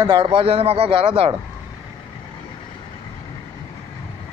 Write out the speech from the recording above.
धाडपाचें आनी म्हाका घरा धाड.